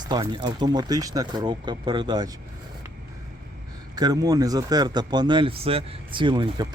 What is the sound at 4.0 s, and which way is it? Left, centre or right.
Speech, centre.